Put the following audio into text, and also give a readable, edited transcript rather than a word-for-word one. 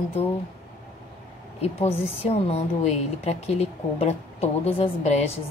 E posicionando ele para que ele cubra todas as brechas.